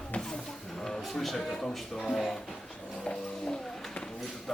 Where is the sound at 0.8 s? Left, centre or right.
Centre.